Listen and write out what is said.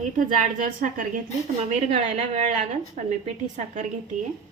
इथं जाड जर साखर घेतली तर मग विरघळायला वेळ लागेल, पण मी पिठी साखर घेते.